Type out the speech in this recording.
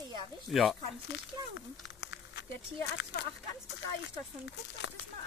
Ja, richtig. Ja. Ich kann es nicht glauben. Der Tierarzt war auch ganz begeistert von, guckt euch das mal.